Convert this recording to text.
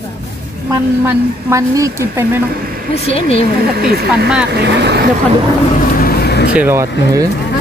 มันนี่กินเป็นไหมน้อง ไม่ใช่นี่ มันจะติดฟันมากเลยนะ เดี๋ยวขอดู แครอทมือ